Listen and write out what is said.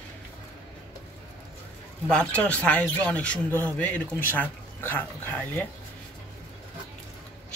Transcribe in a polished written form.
বাচ্চার সাইজও অনেক সুন্দর হবে এরকম শাক খাইলে।